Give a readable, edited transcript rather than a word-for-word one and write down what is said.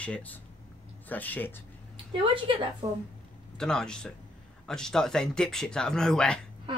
Shits. So shit. Yeah, where'd you get that from? I don't know, I just started saying dipshits out of nowhere.